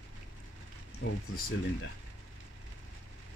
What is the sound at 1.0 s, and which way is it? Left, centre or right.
Speech, left.